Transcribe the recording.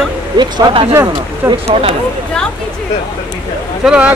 एक शॉट आने दो ना, एक शॉट आने दो। चलो।